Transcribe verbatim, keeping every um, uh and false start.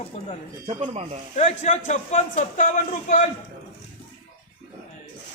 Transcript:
छप्पन झाले. छप्पन मांडा. एकशे छप्पन सत्तावन्न रुपये.